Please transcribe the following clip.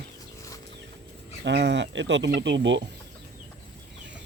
Ito tumutubo.